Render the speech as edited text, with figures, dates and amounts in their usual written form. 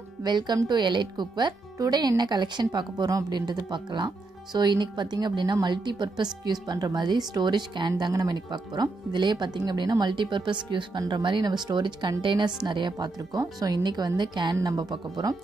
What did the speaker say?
Welcome to Elite Cookware. Today என்ன collection பார்க்க போகிறோம் அப்படின்றது பார்க்கலாம். ஸோ இன்றைக்கி பார்த்திங்க அப்படின்னா மல்டி பர்பஸ்க்கு யூஸ் பண்ணுற மாதிரி ஸ்டோரேஜ் can தாங்க நம்ம இன்றைக்கி பார்க்க போகிறோம். இதிலேயே பார்த்திங்க அப்படின்னா மல்டி பர்பஸ்க்கு யூஸ் பண்ணுற மாதிரி நம்ம ஸ்டோரேஜ் கண்டெய்னர்ஸ் நிறையா பார்த்துருக்கோம். ஸோ இன்றைக்கி வந்து கேன் நம்ம பார்க்க போகிறோம்.